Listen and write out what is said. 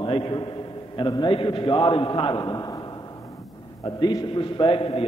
Nature, and of nature's God entitlement, a decent respect to the